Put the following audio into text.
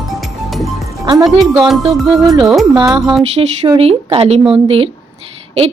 আমাদের গন্তব্য হলো মা হংসেশ্বরী কালী মন্দির।